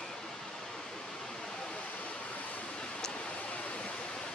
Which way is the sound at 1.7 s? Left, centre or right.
Left.